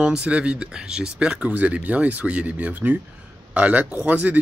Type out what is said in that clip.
C'est David, j'espère que vous allez bien et soyez les bienvenus à la croisée des